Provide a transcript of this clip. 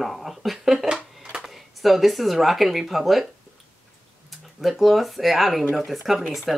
So this is Rockyn Republic lip gloss. I don't even know if this company is still